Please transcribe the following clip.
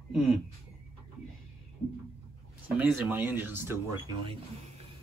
It's amazing my engine's still working, right?